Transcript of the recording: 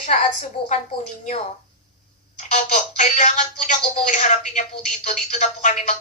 Siya at subukan po ninyo. Opo, kailangan po niyang umuwi, harapin niya po dito. Dito na po kami.